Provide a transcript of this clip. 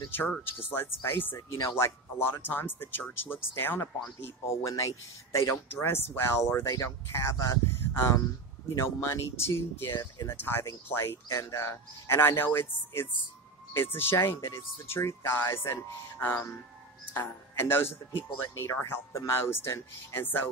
To church, because let's face it, you know, like a lot of times the church looks down upon people when they don't dress well or they don't have a you know, money to give in the tithing plate. And I know it's a shame, but it's the truth, guys. And those are the people that need our help the most. And so.